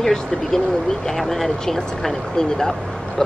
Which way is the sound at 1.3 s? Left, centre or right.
Centre.